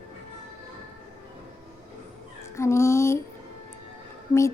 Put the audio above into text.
आणि मी.